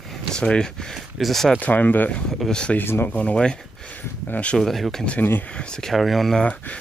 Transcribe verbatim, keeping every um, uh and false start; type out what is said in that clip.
So it's a sad time, but obviously he's not gone away, and I'm sure that he'll continue to carry on uh,